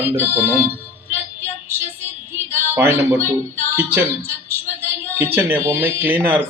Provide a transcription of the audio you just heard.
இருக்கணும். Point number 2, kitchen. Kitchen எப்போவுமே க்ளீனாக.